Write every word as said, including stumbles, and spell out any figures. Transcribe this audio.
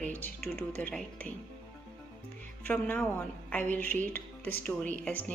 To do the right thing. From now on, I will read the story as.